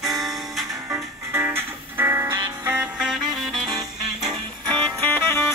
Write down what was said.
(no speech)